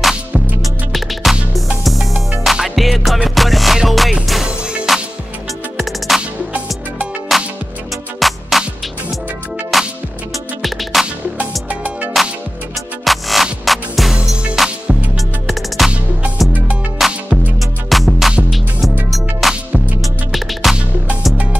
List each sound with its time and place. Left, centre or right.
1.2 s music: centre
7.3 s music: centre
9.7 s music: centre
11.7 s music: right
13.0 s music: centre
14.1 s music: centre
15.1 s music: centre
17.0 s music: centre